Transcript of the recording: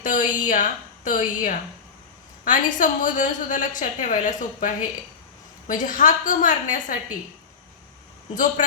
तईया तईया. आणि संबोधन सुद्धा लक्षात ठेवायला सोपं आहे. म्हणजे हाक मारण्यासाठी जो.